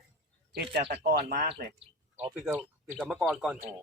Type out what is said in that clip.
ผิดจากแตะก้อนมากเลย อ๋อผิดกับเมื่อก่อนก่อน โอ้